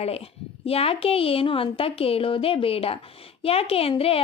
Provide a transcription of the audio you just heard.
ಯಾಕೆ ಏನು ಅಂತ ಕೇಳೋದೇ ಬೇಡ. ಯಾಕೆ ಅಂದರೆ.